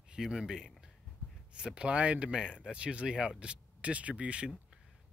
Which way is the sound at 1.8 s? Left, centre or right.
Right.